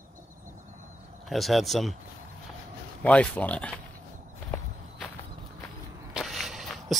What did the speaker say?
Has had some life on it. The